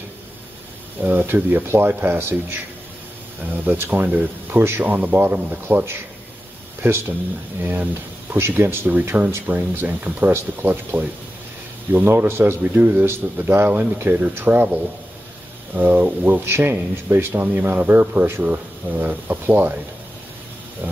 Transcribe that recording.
To the apply passage that's going to push on the bottom of the clutch piston and push against the return springs and compress the clutch plate. You'll notice as we do this that the dial indicator travel will change based on the amount of air pressure applied.